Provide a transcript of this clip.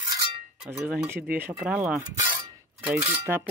Às vezes a gente deixa pra lá, pra evitar.